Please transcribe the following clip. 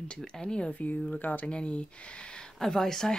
To any of you regarding any advice I